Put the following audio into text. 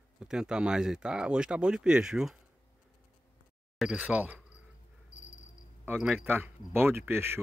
Vou tentar mais aí, tá? Hoje tá bom de peixe, viu? Aí, pessoal. Olha como é que tá bom de peixe.